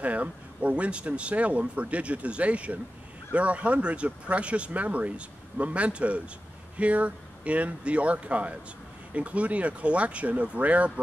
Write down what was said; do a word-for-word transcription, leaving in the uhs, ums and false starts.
Or Winston-Salem for digitization, there are hundreds of precious memories, mementos, here in the archives, including a collection of rare